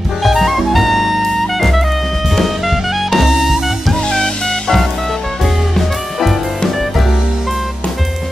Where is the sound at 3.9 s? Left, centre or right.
Centre.